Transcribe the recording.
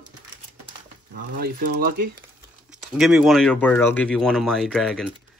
Oh, you feeling lucky? Give me one of your bird. I'll give you one of my dragon.